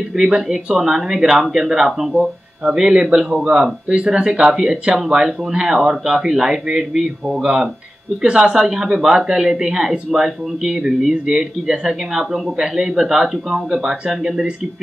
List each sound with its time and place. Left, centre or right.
0.1 s speech: centre